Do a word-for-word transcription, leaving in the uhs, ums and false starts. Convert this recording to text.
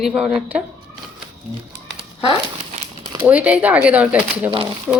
পাউডারটা, হ্যাঁ, ওইটাই তো আগে দরকার ছিল বাবা।